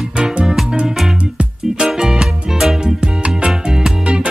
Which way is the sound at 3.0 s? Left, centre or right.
Right.